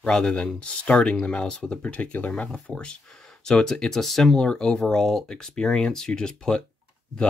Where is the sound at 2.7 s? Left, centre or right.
Centre.